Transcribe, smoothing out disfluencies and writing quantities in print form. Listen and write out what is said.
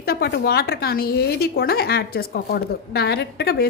తో పాటు వాటర్ కానీ ఏది కూడా యాడ్ చేసుకోకూడదు. డైరెక్ట్గా.